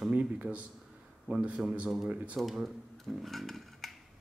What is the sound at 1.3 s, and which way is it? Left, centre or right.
A man's voice, right.